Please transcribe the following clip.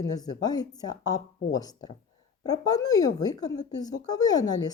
Називається апостроф. Пропоную виконати звуковий аналіз.